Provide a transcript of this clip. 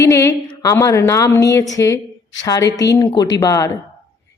দিনে আমার নাম নিয়েছে 3.5 কোটি বার।